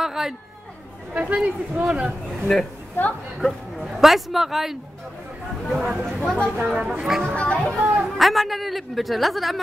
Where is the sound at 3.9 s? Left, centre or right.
Centre.